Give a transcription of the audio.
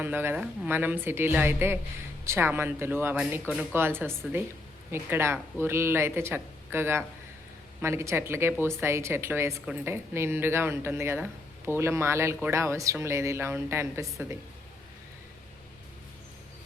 ఉందో కదా. మనం సిటీలో అయితే చామంతులు అవన్నీ కొనుక్కోవాల్సి వస్తుంది. ఇక్కడ ఊర్లలో అయితే చక్కగా మనకి చెట్లకే పూస్తాయి. చెట్లు వేసుకుంటే నిండుగా ఉంటుంది కదా. పూల మాలలు కూడా అవసరం లేదు, ఇలా ఉంటే అనిపిస్తుంది.